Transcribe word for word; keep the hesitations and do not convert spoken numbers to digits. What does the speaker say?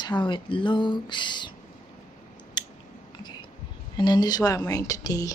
How it looks. Okay, and then this is what I'm wearing today.